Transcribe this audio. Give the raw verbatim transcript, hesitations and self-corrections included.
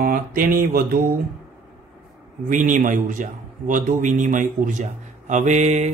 તેની વધુ વિનિમય ઉર્જા, વધુ વિનિમય ઉર્જા. હવે.